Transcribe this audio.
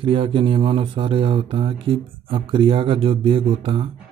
क्रिया के नियमानुसार यह होता है कि अपक्रिया का जो वेग होता है।